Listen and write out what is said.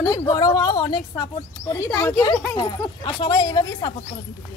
অনেক বড় হও, অনেক সাপোর্ট করি তোমাকে, আর সবাই এইভাবেই সাপোর্ট করে দিদিকে।